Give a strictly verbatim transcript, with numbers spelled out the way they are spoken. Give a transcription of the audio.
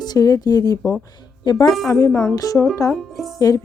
ছেড়ে দিয়ে দিব। এবার আমি মাংসটা এর।